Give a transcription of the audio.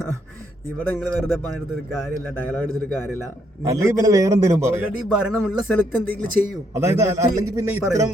ഇവിടെ നിങ്ങൾ വെറുതെ പണിയെടുത്തൊരു കാര്യമില്ല, ഡയലോഗ് എടുത്തൊരു കാര്യമില്ല. അല്ലെങ്കിൽ പിന്നെ വേറെ എന്തെങ്കിലും പറയാം. ഓൾറെഡി ഭരണമുള്ള സ്ഥലത്ത് എന്തെങ്കിലും ചെയ്യൂ. അതായത് അല്ലെങ്കിൽ പിന്നെ ഇത്തരം.